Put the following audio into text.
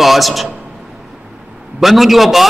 Past. बनु जो।